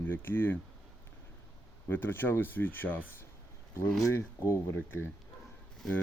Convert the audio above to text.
Які витрачали свій час, плели коврики.